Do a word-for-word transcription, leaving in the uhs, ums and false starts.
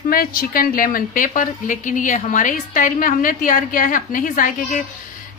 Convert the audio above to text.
में chicken lemon paper, लेकिन ये हमारे स्टाइल में हमने तैयार किया है अपने ही जायके के।